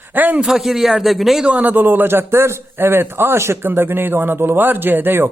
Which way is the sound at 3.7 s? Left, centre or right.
Right.